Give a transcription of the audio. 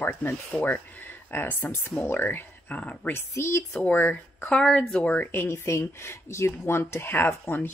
Compartment for some smaller receipts or cards or anything you'd want to have on.